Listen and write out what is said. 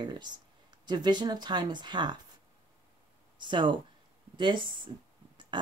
Division of time is half. So this